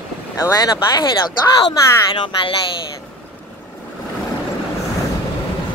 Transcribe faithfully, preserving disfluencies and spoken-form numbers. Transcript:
Atlanta, I had a gold mine on my land.